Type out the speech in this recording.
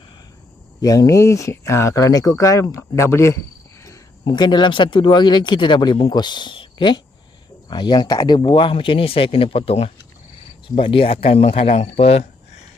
Yang ni kalau nak ikutkan dah boleh, mungkin dalam 1-2 hari lagi kita dah boleh bungkus. Okey. Yang tak ada buah macam ni saya kena potong lah. Sebab dia akan menghalang.